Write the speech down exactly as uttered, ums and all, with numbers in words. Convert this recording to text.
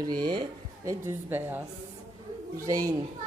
Gri ve düz beyaz. Rain.